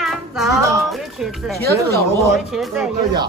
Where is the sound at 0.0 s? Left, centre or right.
Centre.